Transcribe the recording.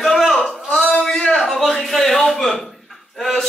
Jawel! Oh yeah! Oh, wacht, ik ga je helpen.